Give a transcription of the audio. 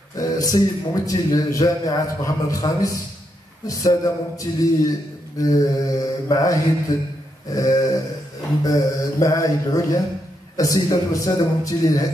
السيد ممثل جامعة محمد الخامس، السادة ممثلي المعاهد العليا، السيدات والسادة ممثلي.